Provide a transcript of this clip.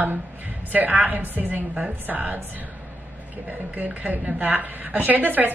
So I am seasoning both sides. Give it a good coating of that. I shared this recipe.